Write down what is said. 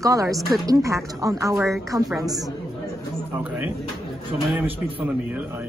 Scholars could impact on our conference. Okay, so my name is Piet van der Meer. I